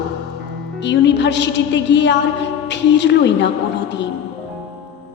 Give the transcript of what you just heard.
ইউনিভার্সিটিতে গিয়ে আর ফিরলই না কোনো দিন।